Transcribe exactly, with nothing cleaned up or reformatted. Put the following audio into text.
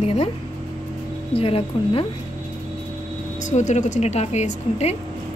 కదా, జరగకుండా సూతుడు ఒక చిన్న టాకా వేసుకుంటే.